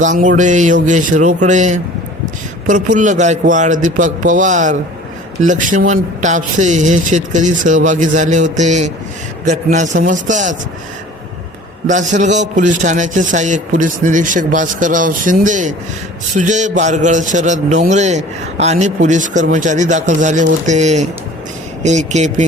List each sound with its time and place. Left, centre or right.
0.0 s a man's voice: right
11.9 s a man's voice: right